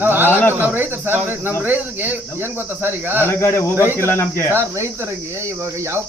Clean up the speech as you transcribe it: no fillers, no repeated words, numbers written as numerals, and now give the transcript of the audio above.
ನಾವು ರೈತರು ಸರ್, ನಮ್ ರೈತರಿಗೆ ಏನ್ ಗೊತ್ತಾ ಸರ್, ಈಗ ಒಳಗಡೆ ಹೋಗೋಕಿಲ್ಲ ನಮ್ಗೆ. ಸರ್, ರೈತರಿಗೆ ಇವಾಗ ಯಾವ.